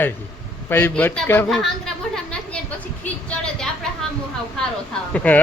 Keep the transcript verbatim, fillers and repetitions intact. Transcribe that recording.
પછી બટકા બધા આંગરા મોઢામાં નાખી દે ને પછી ખીચ ચડે તે આપણે હામું હાવ ખારો થવા.